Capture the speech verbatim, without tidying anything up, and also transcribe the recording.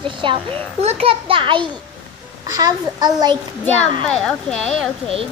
The shell. Look at that. I have a like that. Yeah, but okay, okay.